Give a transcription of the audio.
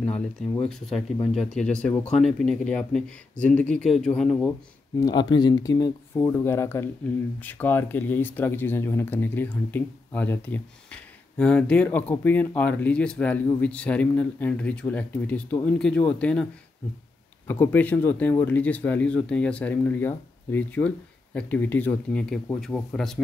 बना लेते हैं, वो एक सोसाइटी बन जाती है। जैसे वो खाने पीने के लिए अपने ज़िंदगी के जो है ना वो अपनी ज़िंदगी में फूड वगैरह का शिकार के लिए इस तरह की चीज़ें जो है ना करने के लिए हंटिंग आ जाती है। Their occupation are religious value which ceremonial and ritual activities। तो इनके जो होते हैं ना ऑक्यूपेशंस होते हैं वो रिलीजियस वैल्यूज़ होते हैं या सेरेमोनियल या रिचुअल एक्टिविटीज़ होती हैं कि कुछ वो रस्में।